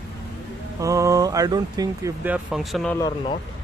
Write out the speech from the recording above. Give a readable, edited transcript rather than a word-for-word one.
I don't think if they are functional or not.